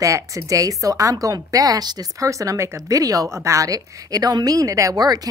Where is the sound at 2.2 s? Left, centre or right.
Right.